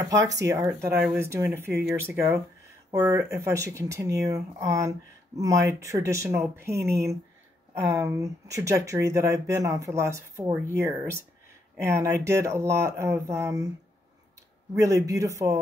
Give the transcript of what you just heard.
Epoxy art that I was doing a few years ago, or if I should continue on my traditional painting trajectory that I've been on for the last 4 years. And I did a lot of really beautiful.